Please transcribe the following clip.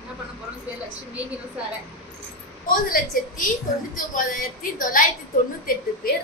என்ன பண்ண போறோம்னு தெரியல. ஸ்ரீ சார 9,99,998 பேர்.